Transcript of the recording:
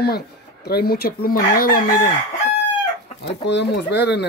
Trae mucha pluma nueva, miren. Ahí podemos ver en